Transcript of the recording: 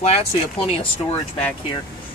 Flat, so you have plenty of storage back here.